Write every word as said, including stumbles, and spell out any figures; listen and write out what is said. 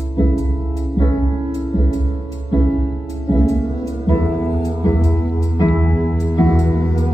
(no speech)